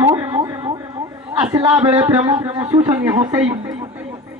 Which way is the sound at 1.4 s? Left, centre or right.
Centre.